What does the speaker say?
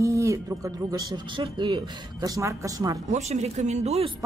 И друг от друга ширк-ширк, и кошмар-кошмар. В общем, рекомендую.